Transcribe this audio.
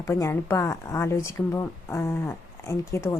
അപ്പോൾ ഞാനിപ്പോൾ ആലോചിക്കുമ്പോൾ എനിക്ക് തോന്നി.